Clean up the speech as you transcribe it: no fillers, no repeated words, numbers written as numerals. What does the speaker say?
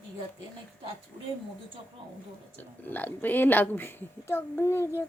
দীঘাতে নাকি তাজপুরে মধুচক্র ধরেছে। লাগবে লাগবে। চোখ নিয়ে।